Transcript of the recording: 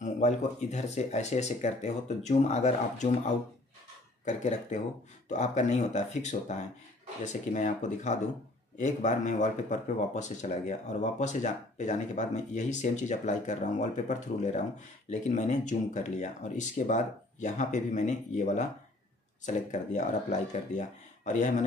Mobile को इधर से ऐसे ऐसे करते हो तो जूम, अगर आप जूम आउट करके रखते हो तो आपका नहीं होता, फिक्स होता है। जैसे कि मैं आपको दिखा दूँ, एक बार मैं वॉलपेपर पे वापस से चला गया और वापस से पे जाने के बाद मैं यही सेम चीज़ अप्लाई कर रहा हूँ, वॉलपेपर थ्रू ले रहा हूँ, लेकिन मैंने जूम कर लिया और इसके बाद यहाँ पे भी मैंने ये वाला सेलेक्ट कर दिया और अप्लाई कर दिया और यह मैंने।